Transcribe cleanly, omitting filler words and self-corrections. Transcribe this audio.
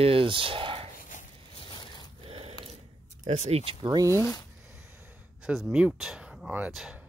Is SH Green. It says mute on it.